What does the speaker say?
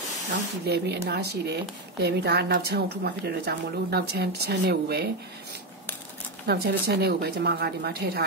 နော်။ ဒီလည်ပင်းအနားရှိတယ်။ လည်ပင်းဒါနောက်ခြမ်းကိုထိုးမှဖြစ်တဲ့အတွက်ကြောင့်မို့လို့ နောက်ခြမ်းတစ်ခြမ်းနဲ့ကိုပဲ နောက်ခြမ်းတစ်ခြမ်းနဲ့ကိုပဲ ကျမကဒီမှာထည့်ထား။